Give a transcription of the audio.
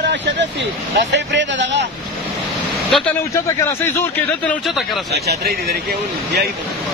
راشه داسې رسۍ پرېږده دغه. دلته نه اوچته که رسۍ زور کوي، دلته نه اوچته که رسۍ. چترۍ دې لرې کې ول بیا یې.